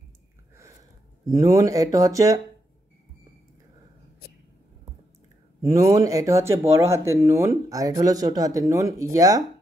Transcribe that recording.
নুন এটা হচ্ছে নুন, এটা হচ্ছে বড় হাতের নুন, আর এটা হলো ছোট হাতের নুন। ইয়া।